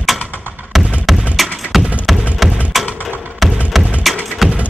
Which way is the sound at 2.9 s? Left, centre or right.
Left.